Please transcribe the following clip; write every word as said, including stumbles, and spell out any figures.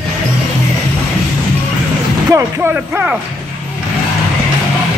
Go on, come on, power.